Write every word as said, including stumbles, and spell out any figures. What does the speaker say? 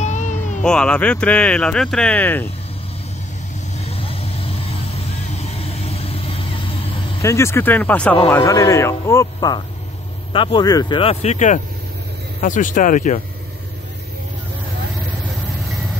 Ó, lá vem o trem, lá vem o trem. Quem disse que o trem não passava mais? Olha ele aí, ó. Opa! Tá por vir, filho. Ela fica assustada aqui, ó.